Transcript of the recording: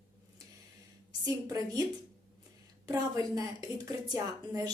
Всім привіт! Правильне відкриття.